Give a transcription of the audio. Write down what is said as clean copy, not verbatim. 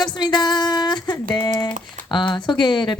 반갑습니다. 네, 소개를.